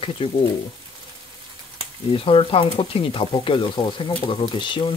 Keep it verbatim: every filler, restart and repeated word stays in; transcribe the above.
해주고 이 설탕 코팅이 다 벗겨져서 생각보다 그렇게 쉬운.